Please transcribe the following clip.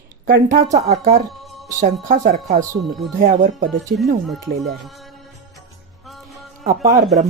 कंठाचा आकार शंखासारखा असून हृदयावर पदचिन्ह उमटलेले आहे. अपार.